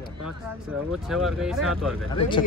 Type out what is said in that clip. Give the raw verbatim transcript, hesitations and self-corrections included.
पाँच वो छह बार का, ये सात बार का। अच्छा।